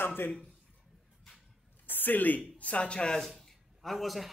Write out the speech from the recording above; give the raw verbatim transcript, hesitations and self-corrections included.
Something silly, such as, I was a